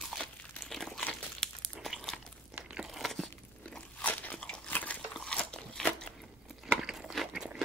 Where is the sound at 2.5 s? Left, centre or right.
Centre.